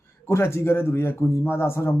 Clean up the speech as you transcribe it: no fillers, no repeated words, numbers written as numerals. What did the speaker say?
ကိုယ့်ထက်ကြီးခဲ့တဲ့သူတွေရဲ့ကိုညီမသားဆောက်ရှောက်